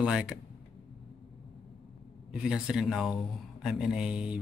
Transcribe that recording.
Like, if you guys didn't know, I'm in a